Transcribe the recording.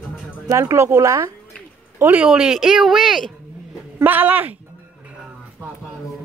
Lanu kulokula. ʻUliʻuli, ʻiui. Maʻalahi.